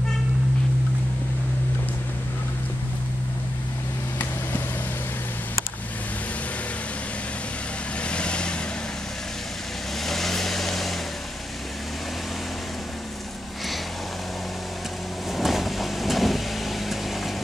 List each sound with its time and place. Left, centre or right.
8.0 s vehicle: centre
10.0 s vehicle: centre
15.3 s vehicle: centre